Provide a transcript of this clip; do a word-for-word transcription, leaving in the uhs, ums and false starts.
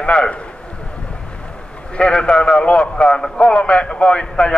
Näy. Siirrytään luokkaan kolme voittaja.